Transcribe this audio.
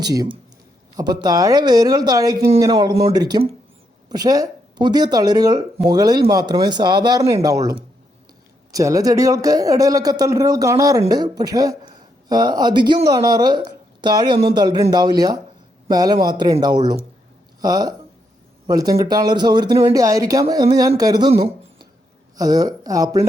ചെയ്യും. അപ്പോൾ താഴെ വേരുകൾ താഴേക്ക് ഇങ്ങനെ വളർന്നുകൊണ്ടിരിക്കും. പക്ഷേ പുതിയ തളിരുകൾ മുകളിൽ മാത്രമേ സാധാരണ ഉണ്ടാവുള്ളൂ. ചില ചെടികൾക്ക് ഇടയിലൊക്കെ തളിരുകൾ കാണാറുണ്ട്. പക്ഷേ അധികം കാണാറ് താഴെയൊന്നും തളിരുണ്ടാവില്ല, മേലെ മാത്രമേ ഉണ്ടാവുള്ളൂ. ആ വെളിച്ചം കിട്ടാനുള്ളൊരു സൗകര്യത്തിന് വേണ്ടി ആയിരിക്കാം എന്ന് ഞാൻ കരുതുന്നു. അത് ആപ്പിളിന്റെ.